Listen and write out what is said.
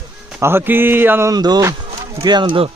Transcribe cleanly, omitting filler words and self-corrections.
আহা কি আনন্দ, কি আনন্দ।